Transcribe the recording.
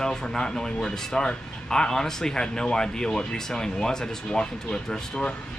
For not knowing where to start. I honestly had no idea what reselling was. I just walked into a thrift store.